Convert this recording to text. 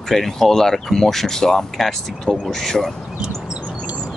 Creating a whole lot of commotion, so I'm casting towards shore.